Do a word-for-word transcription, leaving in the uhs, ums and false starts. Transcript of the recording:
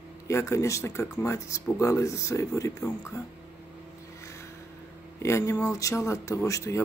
Я, конечно, как мать испугалась за своего ребенка. Я не молчала от того, что я